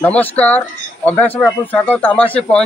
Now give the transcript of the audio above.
ନମସ୍କାର, ଅଭ୍ୟାସ ଆପଣଙ୍କୁ ସ୍ୱାଗତ। ଆମେ ଆସି।